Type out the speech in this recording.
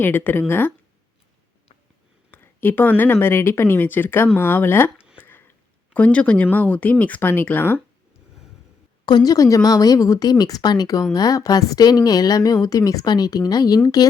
எடுத்துருங்க. இப்போ வந்து நம்ம ரெடி பண்ணி வச்சுருக்க மாவில் கொஞ்சம் கொஞ்சமாக ஊற்றி மிக்ஸ் பண்ணிக்கலாம். கொஞ்சம் கொஞ்சமாகவே ஊற்றி மிக்ஸ் பண்ணிக்கோங்க. ஃபஸ்ட்டே நீங்கள் எல்லாமே ஊற்றி மிக்ஸ் பண்ணிட்டீங்கன்னா இன்கேஸ்